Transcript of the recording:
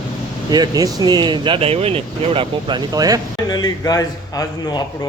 1 ઇંચની જાડાઈ હોય ને એવડા કોપડા નીકળે. ફાઇનલી ગાઈઝ, આજનો આપણો.